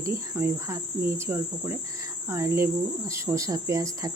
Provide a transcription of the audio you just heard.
আমি ভাত নিয়েছি অল্প করে, আর লেবু, শসা, পেঁয়াজ থাকলে।